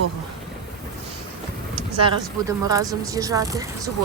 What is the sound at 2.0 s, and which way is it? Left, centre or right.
Speech, centre.